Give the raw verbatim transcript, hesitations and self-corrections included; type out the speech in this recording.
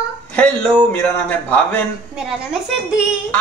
Hello, मेरा नाम है भाविन। मेरा नाम है सिद्धि।